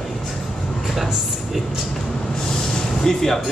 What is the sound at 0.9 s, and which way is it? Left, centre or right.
Speech, centre.